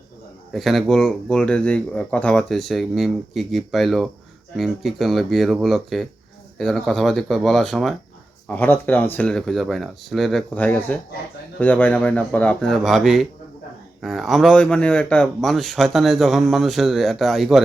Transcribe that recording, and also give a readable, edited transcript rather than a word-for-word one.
এখানে গোল্ডের যেই কথাবার্তা হয়েছে, মিম কী গিফট পাইলো, মিম কী কিনলো বিয়ের উপলক্ষে, এই ধরনের কথাবার্তা বলার সময় হঠাৎ করে আমার ছেলেরা খুঁজে পাই না। ছেলেরা কোথায় গেছে খুঁজে পাই না। পরে আপনারা ভাবি, আমরা ওই মানে একটা মানুষ শয়তানে যখন মানুষের একটা ই করে।